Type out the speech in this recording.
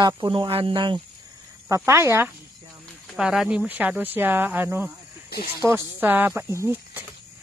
Punuan ng papaya para ni masyado siya exposed sa mainit.